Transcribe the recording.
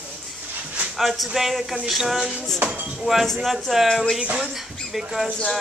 Today the conditions was not really good because